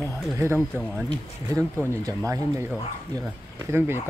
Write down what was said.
해동병원이 이제 많이 했네요. 해동병원이.